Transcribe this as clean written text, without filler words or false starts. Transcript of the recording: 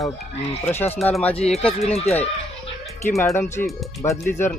प्रशासनाला माझी एकच विनंती आहे की मॅडमची बदली जर.